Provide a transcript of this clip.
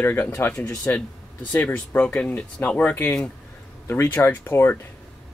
Got in touch and just said the saber's broken, it's not working, the recharge port.